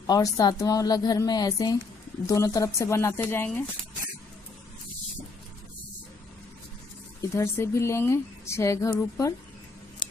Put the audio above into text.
और सातवां वाला घर में ऐसे ही दोनों तरफ से बनाते जाएंगे। इधर से भी लेंगे 6 घर ऊपर।